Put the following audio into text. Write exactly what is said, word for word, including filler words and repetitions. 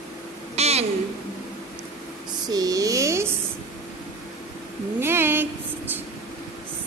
N. Says next.